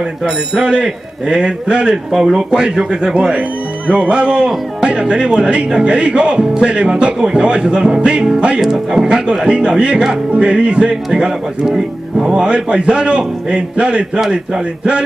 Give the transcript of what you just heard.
Entrale, entrale, entrale el Pablo Cuello que se fue. Lo vamos, ahí la tenemos la linda que dijo, se levantó como el caballo San Martín, ahí está trabajando la linda vieja que dice, déjala Pazuki. Vamos a ver, paisano, entrale, entrale, entrale, entrale.